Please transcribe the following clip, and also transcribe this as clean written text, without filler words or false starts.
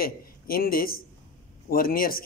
In this vernier.